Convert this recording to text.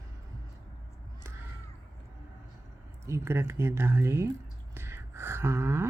Y nie dali. H.